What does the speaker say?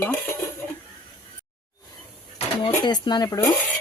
మూత తీస్తున్నాను ఇప్పుడు.